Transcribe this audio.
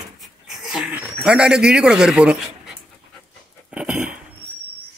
വേണ്ട, അതിന്റെ കീഴിൽ കൂടെ കയറി പോന്നു.